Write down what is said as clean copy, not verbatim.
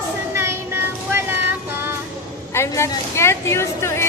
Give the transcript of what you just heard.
Sanay nang wala ka. I'm not get used to it.